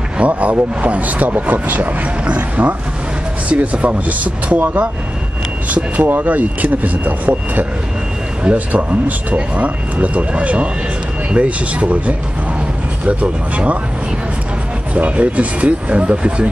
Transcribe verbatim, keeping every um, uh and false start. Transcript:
어, 아본빵, 스타벅 커피숍, 어? CVS Pharmacy, store가 store가 이 키네핀 센터, 호텔, 레스토랑, store, 레토로 좀 하셔. Macy's store 그러지? 어, 레토로 좀 하셔. 자, eighteenth Street and between.